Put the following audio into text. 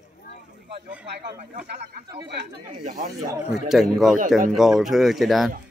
Ceem nkaus ceem nkaus xwb ces dab.